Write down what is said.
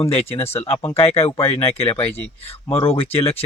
द्यायची नसेल, आपण काय काय उपाययोजना केल्या पाहिजे, मग रोगाचे लक्षण.